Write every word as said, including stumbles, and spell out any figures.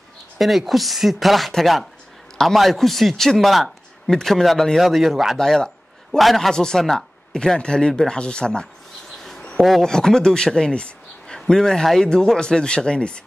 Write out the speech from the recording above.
Inay kusii talax tagaan ama ay kusii jid maraan mid ka mid ah dhalinyarada iyo rogcadaayada. Waxaynu xasuusanaa Ikraan Tahliil baynu xasuusanaa oo xukuumadda u shaqaynaysay, welibana hay-adda ugu cusleed u shaqaynaysay.